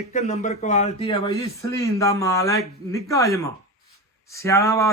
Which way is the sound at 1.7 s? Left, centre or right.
Centre.